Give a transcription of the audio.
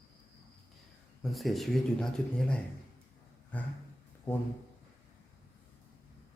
มันเสียชีวิตอยู่ณจุดนี้แหละ นะทุกคน